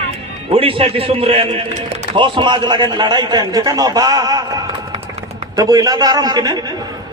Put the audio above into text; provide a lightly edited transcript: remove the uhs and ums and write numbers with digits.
Odisha disum ren Ho somaj lagen ladai tan, jokano ba tebu ela darom kine.